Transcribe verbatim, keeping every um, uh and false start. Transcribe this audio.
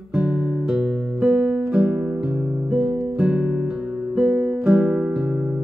(no speech)